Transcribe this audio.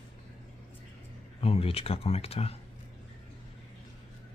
Vamos ver de cá como é que tá.